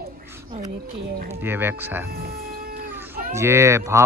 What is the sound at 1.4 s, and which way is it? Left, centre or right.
Speech, centre.